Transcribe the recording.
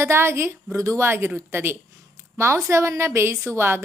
ಹೊಸದಾಗಿ ಮೃದುವಾಗಿರುತ್ತದೆ. ಮಾಂಸವನ್ನು ಬೇಯಿಸುವಾಗ.